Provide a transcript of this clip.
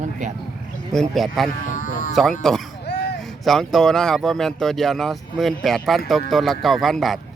18,000 18,000สองตัว สองตัวนะครับว่าแมนตัวเดียวเนาะ18,000ตกตัวละ9,000 บาท